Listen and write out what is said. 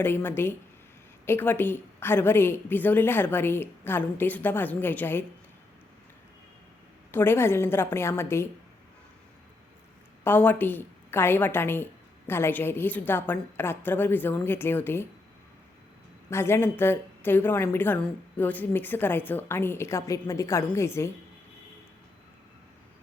कढईमध्ये एक वाटी हरभरे, भिजवलेले हरभरे घालून ते सुद्धा भाजून घ्यायचे आहेत. थोडे भाजल्यानंतर आपण यामध्ये पाव वाटी काळे वाटाणे घालायचे आहेत. हे सुद्धा आपण रात्रभर भिजवून घेतले होते. भाजल्यानंतर चवीप्रमाणे मीठ घालून व्यवस्थित मिक्स करायचं आणि एका प्लेटमध्ये काढून घ्यायचे.